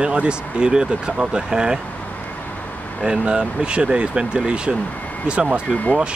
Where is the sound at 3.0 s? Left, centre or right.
Centre.